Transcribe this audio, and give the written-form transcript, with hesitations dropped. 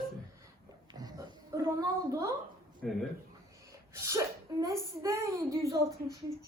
Ronaldo. Evet. Messi'den 763.